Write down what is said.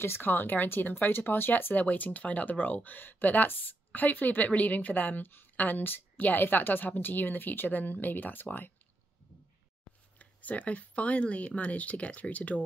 Just can't guarantee them PhotoPass yet, so they're waiting to find out the role. But that's hopefully a bit relieving for them. And yeah, if that does happen to you in the future, then maybe that's why. So I finally managed to get through to Dawn.